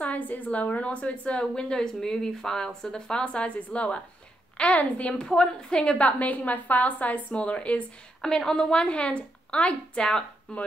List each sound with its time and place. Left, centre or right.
0.0 s a woman's voice: left
1.4 s a woman's voice: centre
5.9 s a woman's voice: left
8.2 s a woman's voice: centre